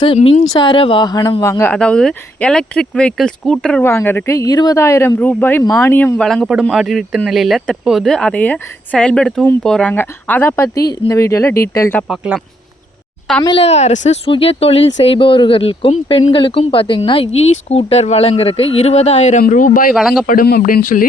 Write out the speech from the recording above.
மின்சார வாகனம் வாங்க, அதாவது electric vehicle scooter வாங்குறதுக்கு 20,000 ரூபாய் மானியம் வழங்கப்படும் அறிவித்த நிலையில் தற்போது அதைய செயல்படுத்தவும் போகிறாங்க. அதை பற்றி இந்த வீடியோவில் டீட்டெயில்டாக பார்க்கலாம். தமிழக அரசு சுய தொழில் செய்பவர்களுக்கும் பெண்களுக்கும் பார்த்திங்கன்னா ஸ்கூட்டர் வழங்குறதுக்கு 20,000 ரூபாய் வழங்கப்படும் அப்படின்னு சொல்லி.